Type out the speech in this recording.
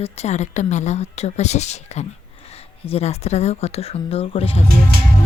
হচ্ছে আরেকটা মেলা হচ্ছে ওপাশে, সেখানে এই যে রাস্তাটা দেখো কত সুন্দর করে সাজিয়েছে।